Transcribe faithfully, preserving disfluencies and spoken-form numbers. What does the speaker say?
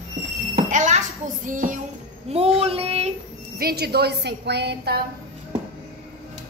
Elásticozinho, mule, vinte e dois e cinquenta.